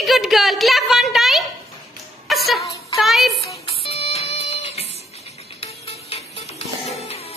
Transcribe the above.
Good girl. Clap one time. Time.